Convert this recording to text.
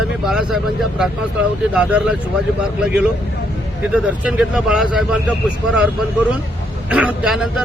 मी बाळासाहेबांच्या प्रार्थनास्थळावरती दादरला शिवाजी पार्कला गेलो, तिथं दर्शन घेतलं बाळासाहेबांचं, पुष्पहार अर्पण करून त्यानंतर.